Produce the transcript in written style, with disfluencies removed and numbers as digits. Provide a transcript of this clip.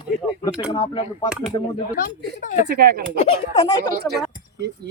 प्रत्येकानं आपल्या आपले 5 खड्डे मोजले. त्याचं काय करायचं?